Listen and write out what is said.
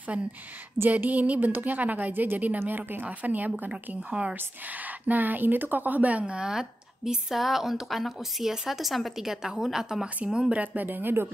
Jadi ini bentuknya karena gajah, jadi namanya rocking elephant ya, bukan rocking horse. Nah, ini tuh kokoh banget, bisa untuk anak usia 1-3 tahun atau maksimum berat badannya.